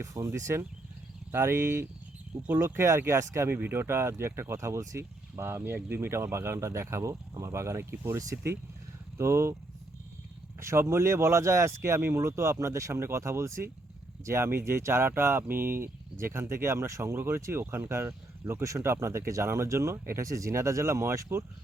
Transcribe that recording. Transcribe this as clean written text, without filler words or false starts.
Phone দিছেন, তারই উপলক্ষে আর কি আজকে আমি ভিডিওটা দু একটা কথা বলছি, বা আমি 1-2 মিনিট আমার বাগানটা দেখাবো, আমার বাগানে কি পরিস্থিতি। তো সব মিলিয়ে বলা যায় আজকে আমি মূলত আপনাদের সামনে কথা বলছি যে আমি যে চারাটা আমি যেখান থেকে আমরা সংগ্রহ করেছি ওখানকার লোকেশনটা আপনাদেরকে জানানোর জন্য। এটা হচ্ছে ঝিনাইদহ জেলা, মহেশপুর।